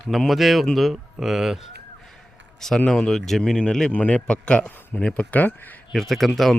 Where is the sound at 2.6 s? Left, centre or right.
Centre.